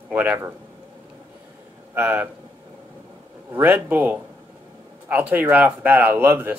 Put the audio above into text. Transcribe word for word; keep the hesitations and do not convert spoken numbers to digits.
Whatever. Uh, Red Bull, I'll tell you right off the bat, I love this.